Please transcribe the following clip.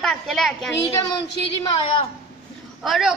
کر کے لے کے آنی۔ ٹھیک ہے منشی جی، میں آیا۔ اور۔